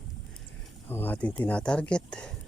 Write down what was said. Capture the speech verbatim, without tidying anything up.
Ang ating tinatarget.